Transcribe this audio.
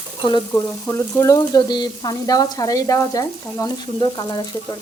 হলুদ গুঁড়ো। হলুদ গুঁড়ো যদি পানি দেওয়া ছাড়াই দেওয়া যায় তাহলে অনেক সুন্দর কালার আসে।